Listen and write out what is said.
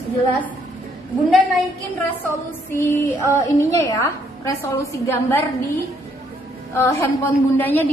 Jelas. Bunda naikin resolusi ininya ya, resolusi gambar di handphone bundanya di.